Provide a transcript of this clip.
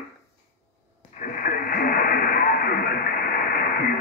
Station.